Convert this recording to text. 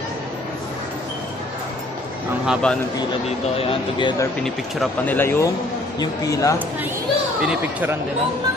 Ang haba ng pila dito. Ayan, together, pinipicture pa nila yung pila. Pinipicturean nila.